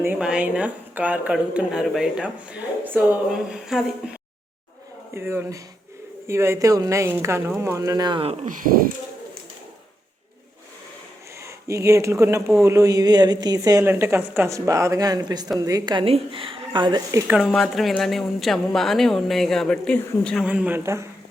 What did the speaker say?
మా ఆయన కార్ కడుగుతున్నారు బయట. సో అది ఇదిగోండి, ఇవైతే ఉన్నాయి ఇంకాను. మొన్న ఈ గేట్లకున్న పువ్వులు ఇవి అవి తీసేయాలంటే కాస్త కాస్త బాధగా అనిపిస్తుంది. కానీ అదే ఇక్కడ మాత్రం ఇలానే ఉంచాము, బాగానే ఉన్నాయి కాబట్టి ఉంచామన్నమాట.